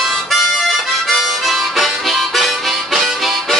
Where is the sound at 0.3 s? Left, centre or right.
Centre.